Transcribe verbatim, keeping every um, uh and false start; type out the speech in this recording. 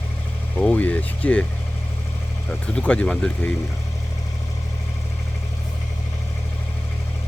오후에 식재 두둑까지 만들 계획입니다.